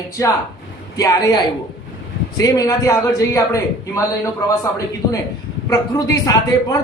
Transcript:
વાંચ્યા ત્યારે આવ્યો. સેમ એનાથી આગળ જઈએ આપણે, હિમાલયનો પ્રવાસ આપણે કીધું ને, પ્રકૃતિ સાથે પણ.